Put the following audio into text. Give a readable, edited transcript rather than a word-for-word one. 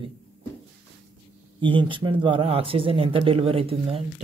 ఈ ఇన్స్ట్రుమెంట్ ద్వారా ఆక్సిజన్ ఎంత డెలివరీ అవుతుందని.